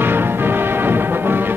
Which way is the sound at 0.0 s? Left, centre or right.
Right.